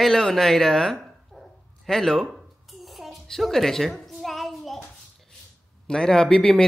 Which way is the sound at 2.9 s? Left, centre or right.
Centre.